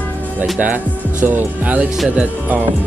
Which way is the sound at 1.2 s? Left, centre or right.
Right.